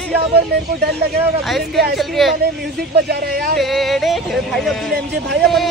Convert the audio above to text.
यहाँ पर मेरे को डर लग रहा है और आइसक्रीम चल रही है, वाले म्यूजिक बजा रहा है यार। भाई अब्दुल एमजे भाई अपन।